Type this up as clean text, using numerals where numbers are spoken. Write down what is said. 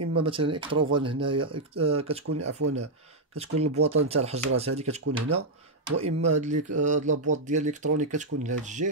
اما مثلا électrovanne هنايا كتكون، عفوا، كتكون ال boîte نتاع الحجرات هذه كتكون هنا، واما هاد la boîte ديال l'électronique كتكون لهاد الجهة.